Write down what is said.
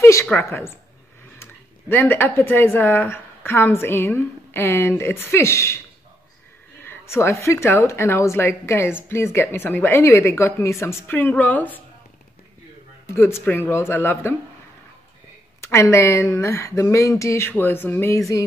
Fish crackers. Then the appetizer comes in and it's fish. So I freaked out and I was like, guys, please get me something. But anyway, they got me some spring rolls. Good spring rolls, I love them. And then the main dish was amazing.